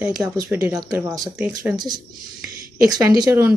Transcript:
है कि आप उस पर डिडक्ट करवा सकते हैं expenses. Expenditure on.